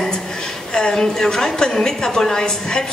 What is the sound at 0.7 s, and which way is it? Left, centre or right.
A woman's voice, centre.